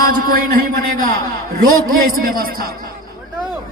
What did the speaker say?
कोई नहीं बनेगा। रोकिए इस व्यवस्था को।